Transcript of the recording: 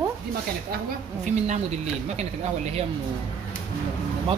دي مكنه قهوة، وفي منها موديلين، مكنه القهوة اللي هي ام.